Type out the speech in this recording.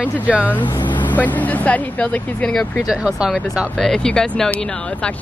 Going to Jones. Quentin just said he feels like he's gonna go preach at Hillsong with this outfit. If you guys know, you know. It's actually